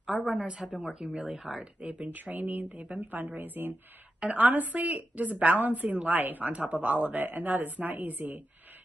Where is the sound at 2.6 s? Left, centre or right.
Right.